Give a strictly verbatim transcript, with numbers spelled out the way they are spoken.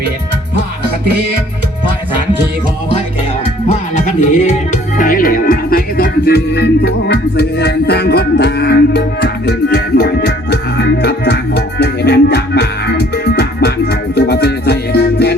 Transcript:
ผ้าละคติพายสารขี่คอพายแก้วผ้าละคดีใจเหลวหาไทยต้มเสือนต้มเสือนทางคนทางจากอื่นแขนหน่อยเดียวทางกับทางออกเลยแม่นจากบางจากบ้านเขาสุบเสใสแสน.